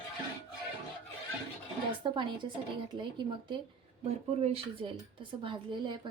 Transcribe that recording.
जास्त पाणी याच्यासाठी घातलं आहे की मग ते भरपूर वेळ शिजेल. तसं भाजलेलं आहे पण.